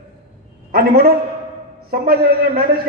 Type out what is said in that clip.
आणि म्हणून संभाजीराजे मॅनेज.